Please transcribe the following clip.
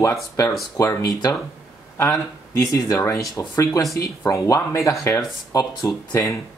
Watts per square meter, and this is the range of frequency from 1 megahertz up to 10